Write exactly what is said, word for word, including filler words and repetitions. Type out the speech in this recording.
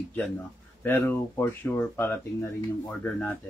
Dyan, no? Pero for sure, parating na rin yung order natin.